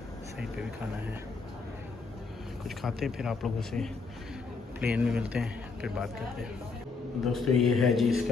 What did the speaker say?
Side पे भी खाना है, कुछ खाते हैं, फिर आप लोगों से प्लेन में मिलते हैं, फिर बात करते हैं। दोस्तों ये है जी इसका।